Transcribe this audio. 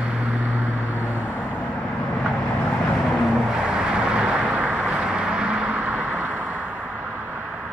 (no speech)